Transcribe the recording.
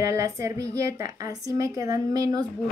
A la servilleta, así me quedan menos